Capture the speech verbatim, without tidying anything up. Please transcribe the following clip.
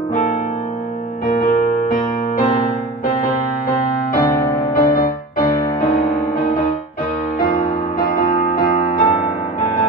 (no speech)